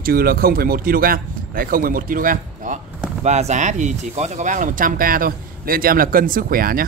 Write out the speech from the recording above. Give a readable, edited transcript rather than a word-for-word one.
Trừ là 0,1 kg. Đấy, 0,1 kg. Đó. Và giá thì chỉ có cho các bác là 100k thôi. Lên cho em là cân sức khỏe nhá.